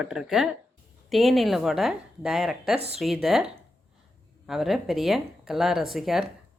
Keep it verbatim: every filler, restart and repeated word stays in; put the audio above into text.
பட்டிருக்கு. தேனிலவோட director Sridhar, அவர் பெரிய கலா ரசிகர்.